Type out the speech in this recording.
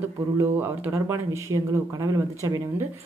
பொருளோ அவர் தொடர்பான விஷயங்களோ கனவுல வந்துச்சு அப்படின்னா வந்து.